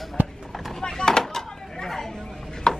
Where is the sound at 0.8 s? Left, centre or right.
Centre.